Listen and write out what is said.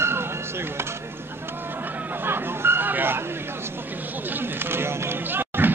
See where. Yeah. It's fucking hot, isn't it? Yeah, I know.